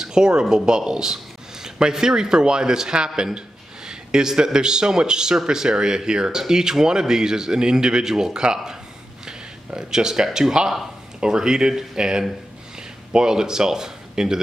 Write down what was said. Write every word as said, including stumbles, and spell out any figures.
Horrible bubbles. My theory for why this happened is that there's so much surface area here. Each one of these is an individual cup. Uh, it just got too hot, overheated, and boiled itself into the